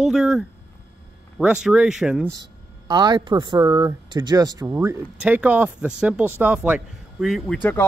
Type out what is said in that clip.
Older restorations, I prefer to just take off the simple stuff. Like we took